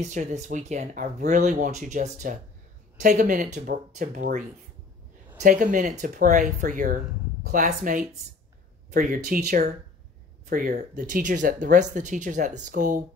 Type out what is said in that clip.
Easter this weekend, I really want you just to take a minute to breathe. Take a minute to pray for your classmates, for your teacher, for the rest of the teachers at the school.